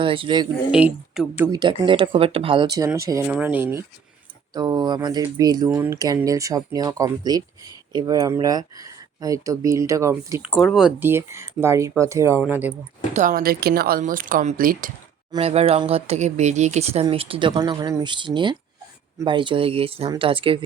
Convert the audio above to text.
হয়েছিল এই ডুগডুগিটা, কিন্তু এটা খুব একটা ভালো ছিল না, সেই জন্য আমরা নিইনি। তো আমাদের বেলুন, ক্যান্ডেল সব নেওয়া কমপ্লিট। এবার আমরা হয়তো বিলটা কমপ্লিট করব, দিয়ে বাড়ির পথে রওনা দেব। তো আমাদের কেনা অলমোস্ট কমপ্লিট। আমরা এবার রংঘর থেকে বেরিয়ে গেছিলাম মিষ্টির দোকান, ওখানে মিষ্টি নিয়ে বাড়ি চলে গিয়েছিলাম। তো আজকের।